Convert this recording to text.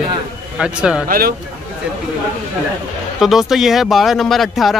अच्छा हेलो। तो दोस्तों ये है बाड़ा नंबर 18।